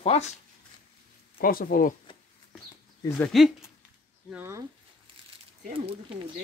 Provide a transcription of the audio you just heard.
Alface? Qual você falou? Esse daqui? Não. Você é muda que eu mudei.